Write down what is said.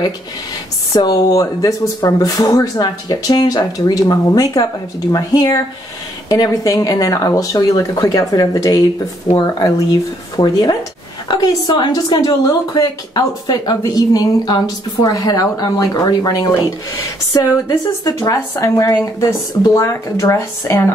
So this was from before, so I have to get changed. I have to redo my whole makeup. I have to do my hair and everything, and then I will show you like a quick outfit of the day before I leave for the event. Okay, so I'm just gonna do a little quick outfit of the evening just before I head out. I'm like already running late. So this is the dress I'm wearing, this black dress, and